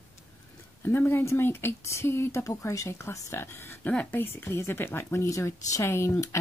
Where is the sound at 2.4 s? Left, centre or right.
Left.